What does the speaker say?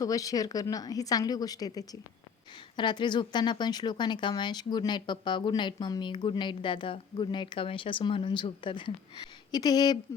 सोबत शेअर करणं ही चांगली गोष्ट आहे त्याची. रात्री झोपताना पण श्लोक आणि कामांश गुड नाईट पप्पा, good night mummy, good night दादा, गुड नाईट कामांश असं म्हणून झोपतात. इथे हे.